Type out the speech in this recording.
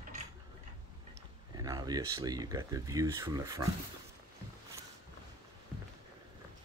And obviously you got the views from the front.